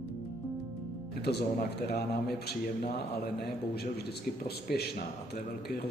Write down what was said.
Je to zóna, která nám je příjemná, ale ne bohužel vždycky prospěšná. A to je velký